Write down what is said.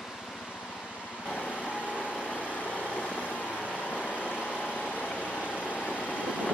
(no speech)